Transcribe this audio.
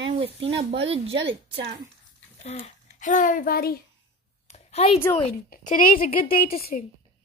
And with peanut butter jelly time. Hello, everybody. How you doing? Today's a good day to sing.